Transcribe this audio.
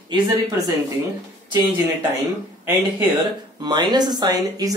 is representing change in time, and here minus sign is